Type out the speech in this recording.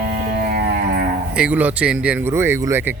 এগুলো হচ্ছে ইন্ডিয়ান গরু। এগুলো এক এক।